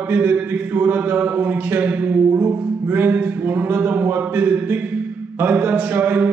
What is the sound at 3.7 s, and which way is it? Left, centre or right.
Speech, right.